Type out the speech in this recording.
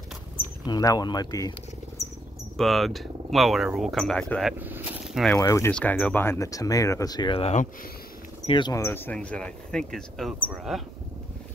That one might be bugged. Well, whatever, we'll come back to that. Anyway, we just gotta go behind the tomatoes here, though. Here's one of those things that I think is okra.